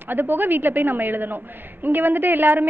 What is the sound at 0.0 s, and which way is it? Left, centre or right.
A woman's voice, right.